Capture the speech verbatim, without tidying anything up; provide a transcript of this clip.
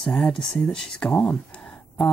Sad to see that she's gone.